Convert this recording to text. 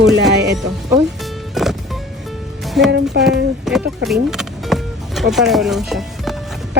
Kulay, ito. Oh, meron pa, ito cream. O pareho lang siya.